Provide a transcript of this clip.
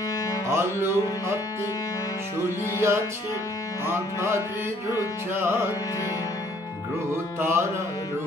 আলো হাতে চলিয়াছে আঁধারের জাতি, গ্রহ তারার।